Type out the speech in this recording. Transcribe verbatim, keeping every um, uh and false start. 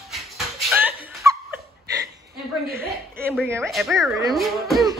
And bring it back. And bring it back.